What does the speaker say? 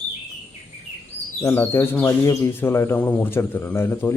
ഇതുണ്ട്, അത്യാവശ്യം വലിയ പീസുകളായിട്ട് നമ്മൾ മുറിച്ചെടുത്തിട്ടുണ്ട്. അതിന്റെ തൊലി.